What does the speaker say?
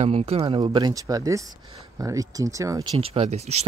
Mumkin. Mana bu birinchi podъезд, mana ikkinchi, mana uchinchi podъезд. Uchta.